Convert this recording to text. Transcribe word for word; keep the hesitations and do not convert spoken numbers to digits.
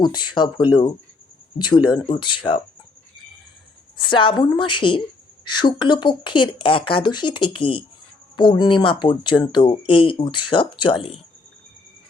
উৎসব হল ঝুলন উৎসব। শ্রাবণ মাসের শুক্লপক্ষের একাদশী থেকে পূর্ণিমা পর্যন্ত এই উৎসব চলে।